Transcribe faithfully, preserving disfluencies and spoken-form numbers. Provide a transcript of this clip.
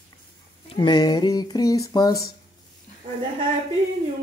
Merry Christmas. And a happy new.